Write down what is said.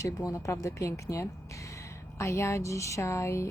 Dzisiaj było naprawdę pięknie. A ja dzisiaj